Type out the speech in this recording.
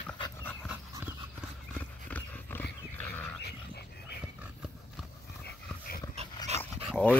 Oh.